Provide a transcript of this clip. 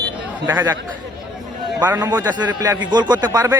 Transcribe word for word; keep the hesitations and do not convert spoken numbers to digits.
দেখা যাক বারো নম্বর জার্সির প্লেয়ার কি গোল করতে পারবে।